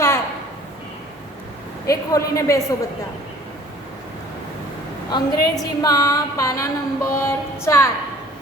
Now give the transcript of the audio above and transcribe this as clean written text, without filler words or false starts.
4 એ ખોલીને બેસો બધા. અંગ્રેજીમાં પાના નંબર 4.